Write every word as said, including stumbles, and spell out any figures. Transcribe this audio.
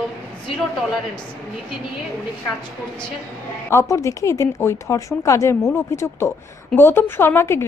Zero tolerance নীতি নিয়ে উনি কাজ করছেন। অপরদিকে এদিন ওই ধর্ষণ কাজের মূল অভিযুক্ত গৌতম শর্মাকে।